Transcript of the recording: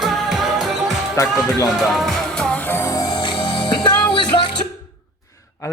Tak to wygląda.